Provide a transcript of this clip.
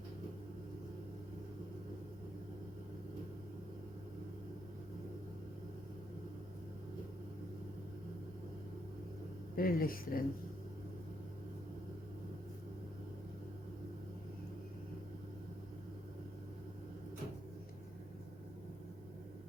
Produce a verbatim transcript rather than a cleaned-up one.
Birleştirelim.